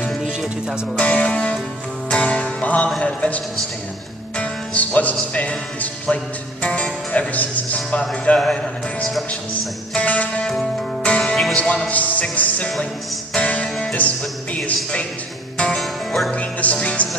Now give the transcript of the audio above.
Tunisia 2011. Muhammad had a vegetable stand. This was his family's plate ever since his father died on a construction site. He was one of six siblings. This would be his fate, working the streets of the